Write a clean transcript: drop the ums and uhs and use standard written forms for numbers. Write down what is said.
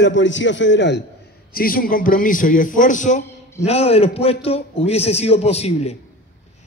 La Policía Federal. Se hizo un compromiso y esfuerzo, nada de lo expuesto hubiese sido posible.